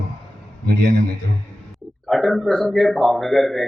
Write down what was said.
મીડિયાના મિત્રો. ઉદ્ઘાટન પ્રસંગે ભાવનગર.